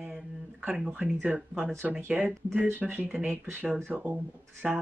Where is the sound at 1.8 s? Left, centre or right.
Right.